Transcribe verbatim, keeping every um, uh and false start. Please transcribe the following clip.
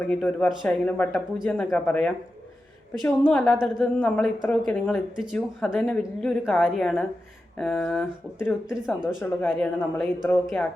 തുടങ്ങിയിട്ട് ഒരു വർഷമായെങ്കിലും വട്ടപ്പൂജ്യം എന്നൊക്കെ പറയാം. പക്ഷെ ഒന്നും അല്ലാത്തടത്ത് നിന്ന് നമ്മൾ ഇത്രയൊക്കെ നിങ്ങൾ എത്തിച്ചു, അത് തന്നെ വലിയൊരു കാര്യമാണ്. ഒത്തിരി ഒത്തിരി സന്തോഷമുള്ള കാര്യമാണ് നമ്മളെ ഇത്രയൊക്കെ.